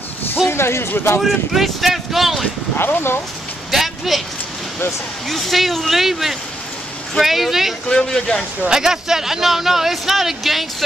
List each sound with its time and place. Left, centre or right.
0.5 s speech: left
1.2 s speech: centre
2.8 s speech: left
3.7 s a sound: centre
5.3 s speech: centre
7.9 s speech: centre
8.6 s a man's voice: centre